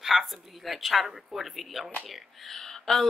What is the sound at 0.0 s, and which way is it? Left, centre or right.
Speech, centre.